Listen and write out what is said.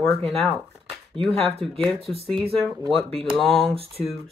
Working out. You have to give to Caesar what belongs to